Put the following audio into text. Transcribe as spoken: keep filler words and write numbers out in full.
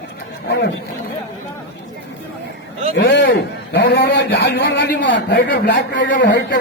ಏ, tiger, black tiger, white.